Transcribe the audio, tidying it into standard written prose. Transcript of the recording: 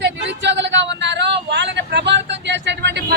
నిరుద్యోగులుగా ఉన్నారో వాళ్ళని ప్రభావితం చేసేటువంటి.